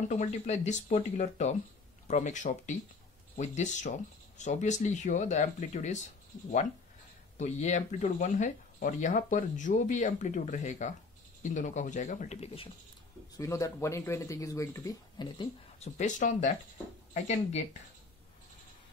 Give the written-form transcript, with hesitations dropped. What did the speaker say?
To multiply this particular term from x of t with this term, so obviously here the amplitude is 1, तो ये amplitude 1 है और यहाँ पर जो भी amplitude रहेगा इन दोनों का हो जाएगा multiplication. So we know that 1 into anything is going to be anything. So based on that I can get.